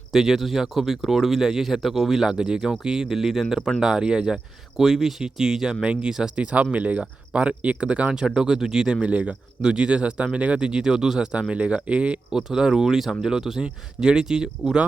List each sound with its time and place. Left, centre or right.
0.1 s speech: centre
6.3 s speech: right
8.4 s speech: centre
12.3 s speech: centre